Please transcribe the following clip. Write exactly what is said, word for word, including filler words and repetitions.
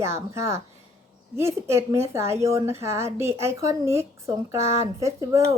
ยามค่ะ ยี่สิบเอ็ด เมษายนนะคะ The Iconic สงกรานต์ Festival.